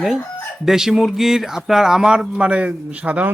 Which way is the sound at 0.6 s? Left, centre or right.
Centre.